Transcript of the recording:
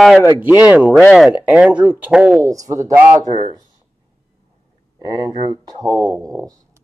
Again, red, Andrew Toles for the Dodgers. Andrew Toles.